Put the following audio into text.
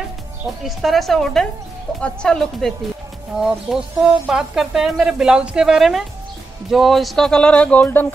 और इस तरह से ओढ़े तो अच्छा लुक देती है। और दोस्तों बात करते हैं मेरे ब्लाउज के बारे में, जो इसका कलर है गोल्डन।